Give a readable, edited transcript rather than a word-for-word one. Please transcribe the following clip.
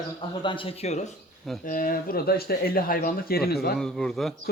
Ahırdan çekiyoruz. Burada işte 50 hayvanlık yerimiz var. Ahırımız burada.